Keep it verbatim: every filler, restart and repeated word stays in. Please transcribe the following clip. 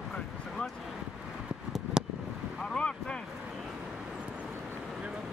Правильно, согласен? Хорош, цель!